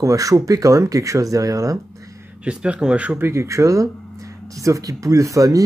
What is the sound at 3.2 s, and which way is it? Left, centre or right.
Speech, right.